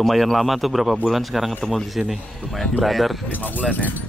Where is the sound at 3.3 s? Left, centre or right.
Left.